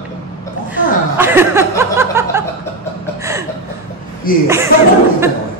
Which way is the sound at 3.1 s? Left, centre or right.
Centre.